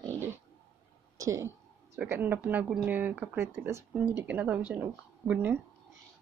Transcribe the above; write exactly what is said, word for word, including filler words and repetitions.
Ini dia. Okay. Sebab Kak dah pernah guna kalkulator dah sebelum, jadi kena tahu macam mana guna.